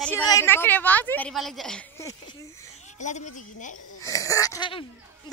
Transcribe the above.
Εδώ είναι ένα κρεβάτι. Περιβαλλοντικό. Ελάτε με τη γυναίκα.